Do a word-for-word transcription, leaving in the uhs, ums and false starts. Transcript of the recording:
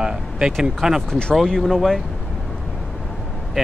They can kind of control you in a way.